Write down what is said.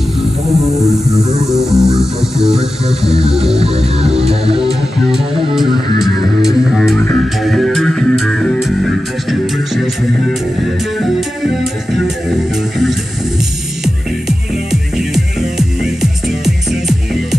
(no speech)